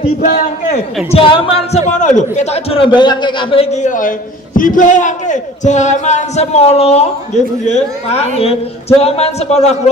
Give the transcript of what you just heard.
Dibayangke jaman semono lho, ketoke ora bayangke kabeh iki kok. Dibayangke jaman semono, nggih Bu nggih, Pak nggih. Jaman semono.